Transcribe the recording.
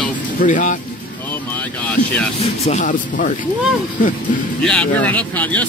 Pretty hot. Oh my gosh, yes. It's the hottest park. Woo! Yeah, we were at Epcot yesterday.